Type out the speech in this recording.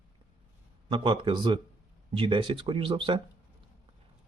Накладки з G10, скоріш за все.